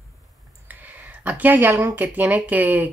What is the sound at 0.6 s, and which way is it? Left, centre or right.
Speech, right.